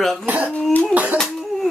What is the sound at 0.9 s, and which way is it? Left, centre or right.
Speech, right.